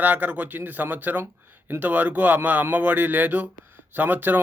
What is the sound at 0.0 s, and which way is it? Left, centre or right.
Speech, right.